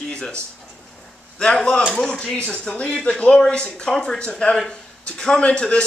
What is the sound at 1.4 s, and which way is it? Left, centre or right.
A man's voice, centre.